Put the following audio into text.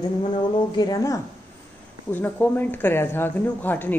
दिन मैंने वो लोग गिरा ना, उसने कमेंट करया था कि न्यू खाट नहीं।